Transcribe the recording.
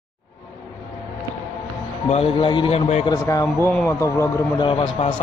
Balik lagi dengan Bikers Kampung, motovlogger modal pas-pasan.